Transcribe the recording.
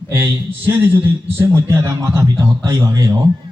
Ei siyeni judi se moddhe ada mata pita hotta yo age o.